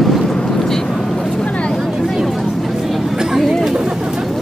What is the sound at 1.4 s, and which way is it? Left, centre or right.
Vehicle, left.